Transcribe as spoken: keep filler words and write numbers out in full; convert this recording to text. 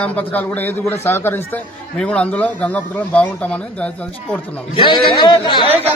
పథకాలు కూడా ఏది కూడా సహకరిస్తే మేము కూడా అందులో గంగాపుత్రులం బాగుంటామని దయచేసి కోరుతున్నాం.